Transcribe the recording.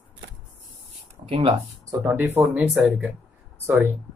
ஓகேங்களா? So 24 minutes ஆயிருக்கு. Sorry.